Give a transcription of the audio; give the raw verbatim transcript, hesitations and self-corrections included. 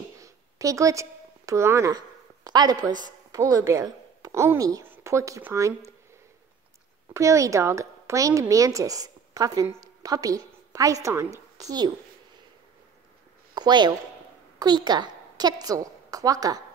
Piglet, piranha, platypus, polar bear, pony, porcupine, prairie dog, praying mantis, puffin, puppy, python, Q, quail, quokka, quetzal, quokka.